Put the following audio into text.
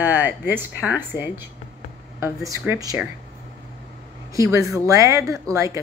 this passage of the scripture. He was led like a